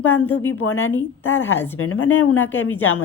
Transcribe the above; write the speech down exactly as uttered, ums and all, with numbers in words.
বান্ধবী বনানী, তার হাজব্যান্ড, মানে ওনাকে আমি জামাই।